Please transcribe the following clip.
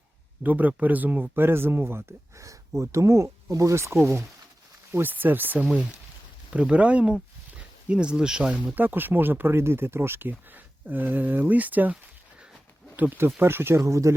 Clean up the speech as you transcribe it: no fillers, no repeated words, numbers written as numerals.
Добре перезимувати. От, тому обов'язково ось це все ми прибираємо і не залишаємо. Також можна прорідити трошки листя, тобто в першу чергу видаляємо.